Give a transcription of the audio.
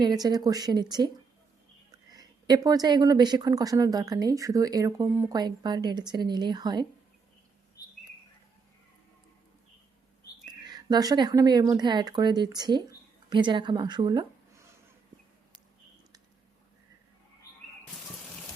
নেড়েচেড়ে কষিয়ে নিচ্ছি। এ পর্যায়ে এগুলো বেশিক্ষণ কষানোর দরকার নেই, শুধু এরকম কয়েকবার নেড়েচেড়ে নিলেই হয়। দর্শক, এখন আমি এর মধ্যে অ্যাড করে দিচ্ছি ভেজে রাখা মাংসগুলো।